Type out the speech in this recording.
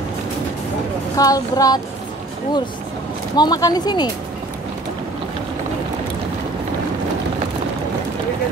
Kalbratwurst. Mau makan di sini?